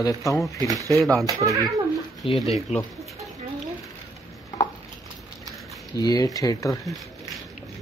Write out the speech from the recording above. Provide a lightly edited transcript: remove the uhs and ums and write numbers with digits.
देता हूँ, फिर इससे डांस करेगी। ये देख लो, ये थिएटर है।